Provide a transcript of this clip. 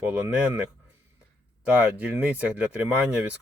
полонених та дільницях для тримання.